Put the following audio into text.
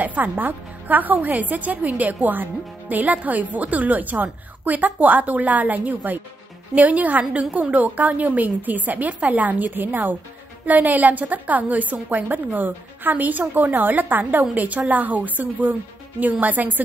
Lại phản bác, gã không hề giết chết huynh đệ của hắn, đấy là thời Vũ tự lựa chọn, quy tắc của Atula là như vậy. Nếu như hắn đứng cùng độ cao như mình thì sẽ biết phải làm như thế nào. Lời này làm cho tất cả người xung quanh bất ngờ, hàm ý trong câu nói là tán đồng để cho La Hầu xưng vương, nhưng mà danh xưng.